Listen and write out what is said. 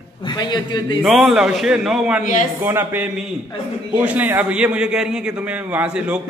When you do this. No Laoshe, no one gonna pay me. पूछ लें, अब ये मुझे कह रही हैं कि तुम्हें वहाँ से लोग।